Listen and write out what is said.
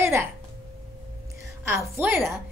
Afuera.